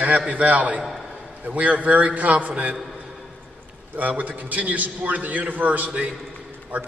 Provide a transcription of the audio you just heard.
Happy Valley, and we are very confident with the continued support of the university, our